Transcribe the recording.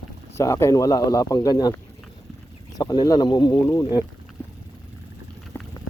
Sa akin wala pang ganyan. Sa kanila namumuno na eh.